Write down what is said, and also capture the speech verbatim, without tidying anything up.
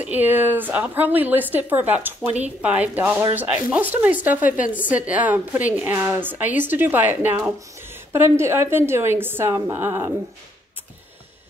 Is I'll probably list it for about twenty-five dollars. I, most of my stuff I've been sit, um, putting as, I used to do buy it now, but I'm do, I've been doing some um,